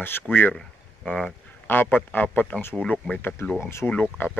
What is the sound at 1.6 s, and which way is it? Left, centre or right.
A man's voice, left.